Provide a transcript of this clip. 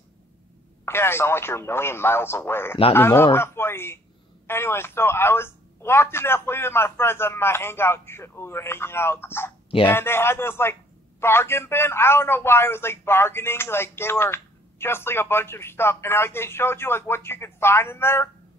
Okay. You sound like you're a million miles away. Not anymore. I love FYE. Anyway, so I was walked into FYE with my friends on my hangout trip. We were hanging out. Yeah. And they had this, like, bargain bin. I don't know why it was, like, bargaining. Like, they were just, like, a bunch of stuff. And, like, they showed you, like, what you could find in there.